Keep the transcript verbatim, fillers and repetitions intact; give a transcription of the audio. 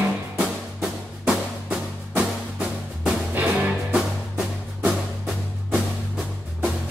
(no speech)